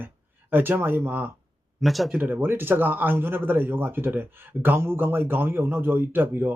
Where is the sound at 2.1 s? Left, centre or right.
Right.